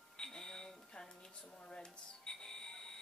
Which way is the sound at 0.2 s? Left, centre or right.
Centre.